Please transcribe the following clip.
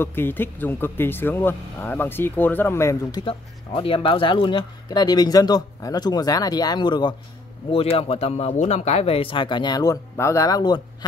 Cực kỳ thích, dùng cực kỳ sướng luôn. Đấy, bằng silicone nó rất là mềm, dùng thích lắm. Đó thì em báo giá luôn nhá. Cái này thì bình dân thôi. Đấy, nói chung là giá này thì ai mua được rồi. Mua cho em khoảng tầm 4-5 cái về xài cả nhà luôn. Báo giá bác luôn.